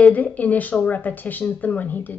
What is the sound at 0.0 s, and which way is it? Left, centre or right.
A woman's voice, centre.